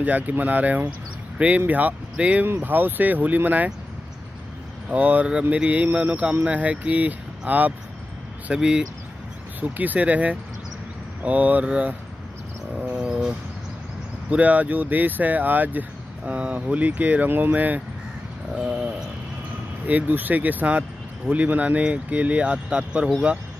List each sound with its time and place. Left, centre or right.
0.0 s speech: right
2.4 s speech: right
4.9 s speech: right
8.5 s a sound: centre
9.6 s speech: right
12.9 s a sound: centre
14.3 s speech: right
18.5 s a sound: centre
19.9 s speech: right